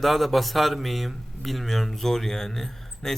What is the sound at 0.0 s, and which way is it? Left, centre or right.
Speech, centre.